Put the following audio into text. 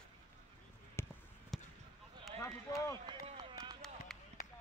Purple ball.